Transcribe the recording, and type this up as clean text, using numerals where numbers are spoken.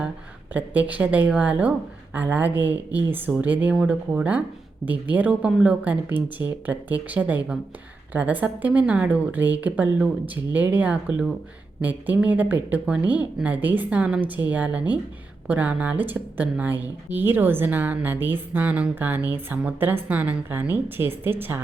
ప్రత్యక్ష దైవాలో అలాగే ఈ సూర్యదేవుడు కూడా దివ్య రూపంలో కనిపించే ప్రత్యక్ష దైవం. రథసప్తమి నాడు రేగిపళ్ళు, జిల్లేడి ఆకులు నెత్తి మీద పెట్టుకొని నదీ స్నానం చేయాలని పురాణాలు చెప్తున్నాయి. ఈ రోజున నదీ స్నానం కానీ సముద్ర స్నానం కానీ చేస్తే చాలా.